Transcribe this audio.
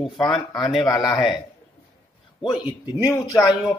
तूफान आने वाला है। वो इतनी ऊंचाइयों।